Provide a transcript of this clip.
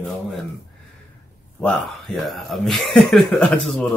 And wow, yeah, I mean, I just want to